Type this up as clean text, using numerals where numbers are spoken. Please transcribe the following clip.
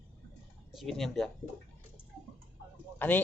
ชีวิตเงินเดือน อันนี้